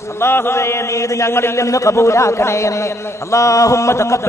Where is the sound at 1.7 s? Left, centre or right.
Left.